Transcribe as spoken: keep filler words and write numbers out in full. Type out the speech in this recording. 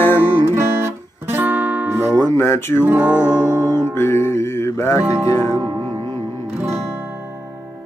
Knowing that you won't be back again.